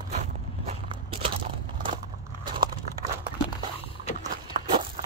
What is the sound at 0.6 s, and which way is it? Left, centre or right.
Biting, right.